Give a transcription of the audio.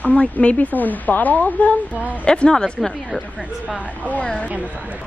I'm like, maybe someone bought all of them? Well, if not, that's going to be in a different spot or Amazon.